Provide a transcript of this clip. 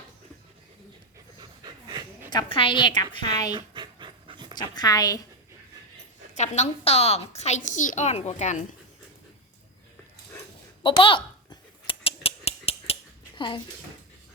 กับใครเนี่ยกับใคร กับใคร กับน้องตอง ใครขี้อ้อนกว่ากัน โปโป้ ใคร